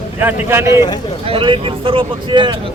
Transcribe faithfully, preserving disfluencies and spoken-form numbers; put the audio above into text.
या ठिकाणी परळीतील सर्व पक्षीय.